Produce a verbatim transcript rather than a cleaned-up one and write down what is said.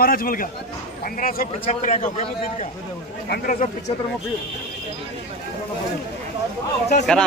महाराज का पंद्रह सौ पिछहत्तर का हो गया मुफीद का, पंद्रह सौ पिछहत्तर मुफीद। करा।